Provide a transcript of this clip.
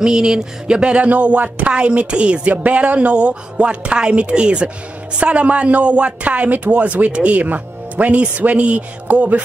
Meaning you better know what time it is. You better know what time it is. Solomon know what time it was with him when he go before.